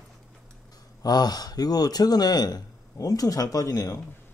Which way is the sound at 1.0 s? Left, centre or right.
Left.